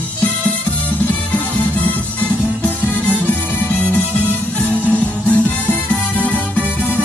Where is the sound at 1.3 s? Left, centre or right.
Left.